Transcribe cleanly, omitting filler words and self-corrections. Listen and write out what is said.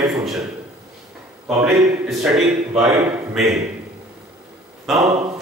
Function, public static void main. Now